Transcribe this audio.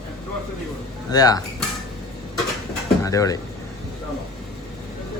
അതെയാ, അടിപൊളി.